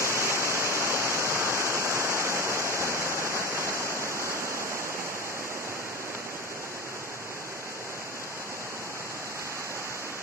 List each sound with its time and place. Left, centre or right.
0.0 s waterfall: right